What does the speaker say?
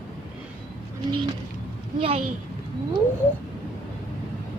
ปลานิลใหญ่โอ้โห